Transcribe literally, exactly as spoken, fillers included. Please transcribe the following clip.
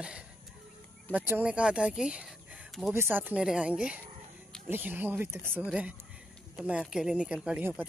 बच्चों ने कहा था कि वो भी साथ मेरे आएंगे, लेकिन वो अभी तक सो रहे हैं, तो मैं अकेले निकल पड़ी हूँ। पता।